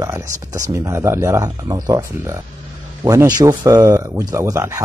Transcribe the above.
على حسب التصميم هذا اللي راه موضوع في. وهنا نشوف وضع.